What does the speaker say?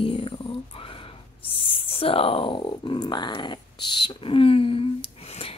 You so much.